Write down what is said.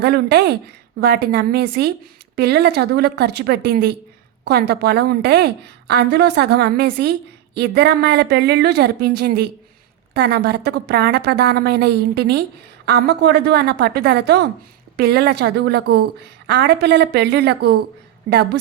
నగలుంటే వాటిని అమ్మేసి పిల్లల చదువులకు ఖర్చు పెట్టింది. కొంత పొలం ఉంటే అందులో సగం అమ్మేసి ఇద్దరమ్మాయిల పెళ్ళిళ్ళు జరిపించింది. తన భర్తకు ప్రాణప్రధానమైన ఈ ఇంటిని అమ్మకూడదు అన్న పట్టుదలతో పిల్లల చదువులకు, ఆడపిల్లల పెళ్ళిళ్లకు డబ్బు.